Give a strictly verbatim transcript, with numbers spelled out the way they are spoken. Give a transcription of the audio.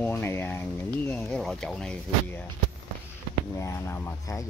Mua này những cái loại chậu này thì nhà nào mà khá.